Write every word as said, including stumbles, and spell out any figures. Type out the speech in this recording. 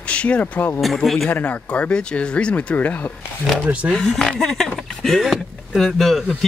She had a problem with what we had in our garbage. There's a reason we threw it out. Is that what they're saying? The, the, the